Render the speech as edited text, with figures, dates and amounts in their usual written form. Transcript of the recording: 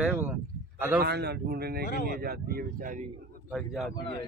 है वो। खाना ढूंढने के लिए जाती है बेचारी, फंस जाती है।